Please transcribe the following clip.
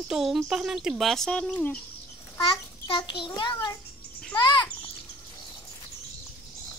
Tumpah nanti basah anunya. Kakinya, Ma.